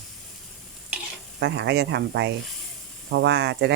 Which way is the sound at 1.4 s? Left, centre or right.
Right.